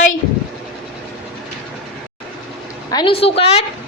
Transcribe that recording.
Anong sukat?